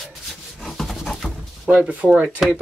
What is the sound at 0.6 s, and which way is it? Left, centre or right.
Rub, centre.